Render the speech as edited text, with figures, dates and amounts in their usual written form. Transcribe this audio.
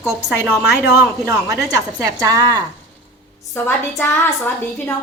กบใส่หน่อไม้ดอง พี่น้องมาเด้อจ้า แซ่บๆ จ้า สวัสดีจ้า สวัสดีพี่น้อง